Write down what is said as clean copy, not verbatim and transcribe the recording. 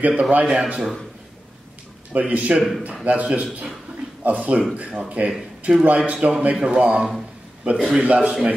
Get the right answer, but you shouldn't. That's just a fluke, okay? Two rights don't make a wrong, but three lefts make